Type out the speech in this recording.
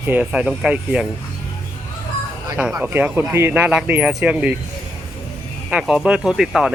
เคใส่ต้องใกล้เคียง โอเคครับคุณพี่น่ารักดีฮะเชื่องดี ขอเบอร์โทรติดต่อ